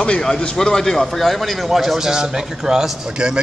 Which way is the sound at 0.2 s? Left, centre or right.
Centre.